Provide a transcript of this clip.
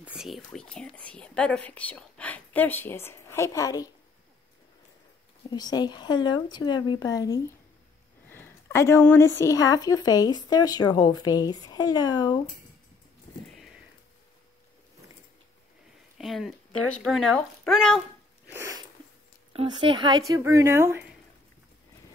Let's see if we can't see a better picture. There she is. Hi, Patty. You say hello to everybody. I don't want to see half your face. There's your whole face. Hello. And there's Bruno. Bruno! I'll say hi to Bruno.